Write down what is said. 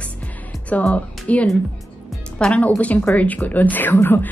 So, yun. Parang naubos yung courage ko doon siguro.